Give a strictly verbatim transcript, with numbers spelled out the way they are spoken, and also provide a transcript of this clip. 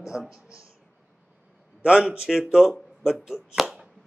ધન છે. ધન છે તો બધું જ.